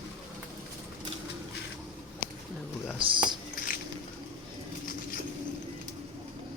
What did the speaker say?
লেবু গাছ।